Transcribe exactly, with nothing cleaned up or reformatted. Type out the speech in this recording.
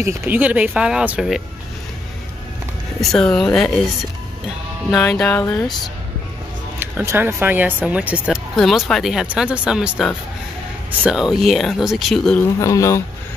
You could, you could have paid five dollars for it. So that is nine dollars. I'm trying to find y'all some winter stuff. For the most part, they have tons of summer stuff. So yeah, those are cute little, I don't know.